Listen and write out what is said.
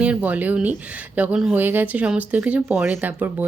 আর বলেও নি, যখন হয়ে গেছে সমস্ত কিছু পরে তারপর।